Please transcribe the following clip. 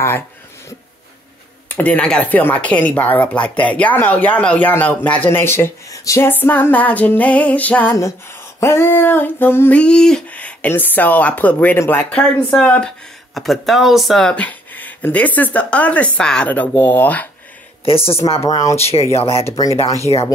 And then I got to fill my candy bar up like that. Y'all know, y'all know, y'all know. Imagination. Just my imagination. Well, me. And so I put red and black curtains up. I put those up. And this is the other side of the wall. This is my brown chair, y'all. I had to bring it down here. I